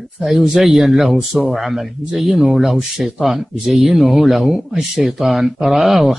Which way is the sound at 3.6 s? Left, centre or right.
Centre.